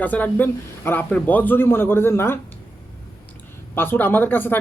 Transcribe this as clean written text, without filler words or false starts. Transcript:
কাছে রাখবেন। আর আপনার বস যদি মনে করে যে না, পাসপোর্ট আমাদের কাছে।